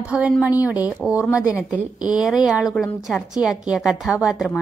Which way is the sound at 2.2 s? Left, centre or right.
Centre.